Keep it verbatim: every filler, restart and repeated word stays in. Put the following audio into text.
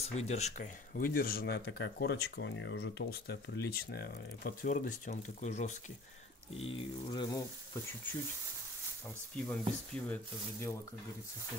С выдержкой. Выдержанная такая корочка у нее уже толстая, приличная. И по твердости он такой жесткий. И уже, ну, по чуть-чуть, там с пивом, без пива, это уже дело, как говорится,